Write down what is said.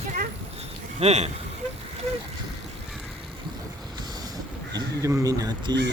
Illuminati.